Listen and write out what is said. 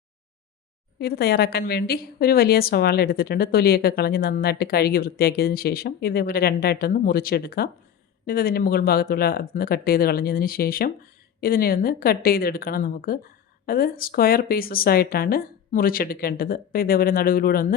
ഇത് തയ്യാറാക്കാൻ വേണ്ടി ഒരു വലിയ സവാള എടുത്തിട്ടുണ്ട്. തൊലിയൊക്കെ കളഞ്ഞ് നന്നായിട്ട് കഴുകി വൃത്തിയാക്കിയതിന് ശേഷം ഇതേപോലെ രണ്ടായിട്ടൊന്ന് മുറിച്ചെടുക്കാം. ഇതതിന്റെ മുകൾ ഭാഗത്തുള്ള അതൊന്ന് കട്ട് ചെയ്ത് കളഞ്ഞതിന് ശേഷം ഇതിനെ ഒന്ന് കട്ട് ചെയ്തെടുക്കണം നമുക്ക്. അത് സ്ക്വയർ പീസസ് ആയിട്ടാണ് മുറിച്ചെടുക്കേണ്ടത്. അപ്പോൾ ഇതേപോലെ നടുവിലൂടെ ഒന്ന്